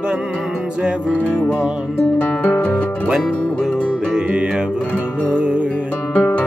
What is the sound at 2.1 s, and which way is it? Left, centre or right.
Music, left.